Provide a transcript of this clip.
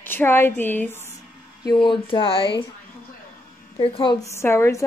Try these. You will die. They're called Sourzymes.